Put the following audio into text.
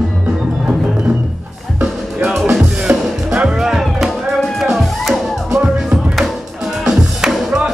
Yo, all right. There we go. Marvin Sweet.